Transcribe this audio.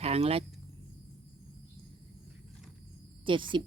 ถางละ 70